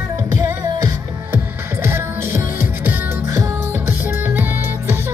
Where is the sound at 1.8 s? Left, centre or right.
Right.